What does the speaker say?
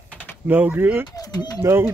No good. No.